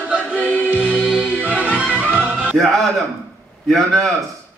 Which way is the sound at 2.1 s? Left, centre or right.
Right.